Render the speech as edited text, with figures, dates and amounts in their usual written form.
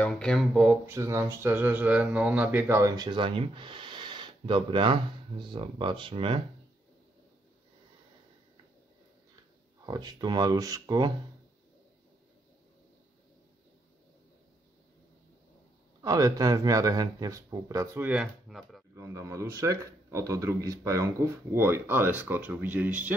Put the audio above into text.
Pająkiem, bo przyznam szczerze, że no nabiegałem się za nim. Dobra, zobaczmy. Chodź tu, maluszku. Ale ten w miarę chętnie współpracuje. Naprawdę wygląda maluszek. Oto drugi z pająków. Łoj, ale skoczył, widzieliście?